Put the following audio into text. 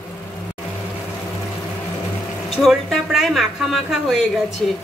ঝোলটা প্রায় মাখা মাখা হয়ে গেছে।